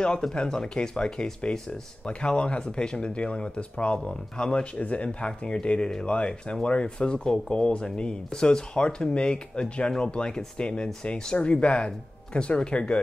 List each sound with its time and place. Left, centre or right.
0.3 s speech: centre
4.7 s speech: left